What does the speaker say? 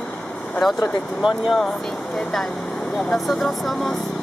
Para otro testimonio. Sí, ¿qué tal? Nosotros somos